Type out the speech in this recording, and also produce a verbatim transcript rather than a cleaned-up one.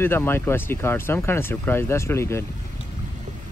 With a micro S D card, so I'm kinda surprised. That's really good.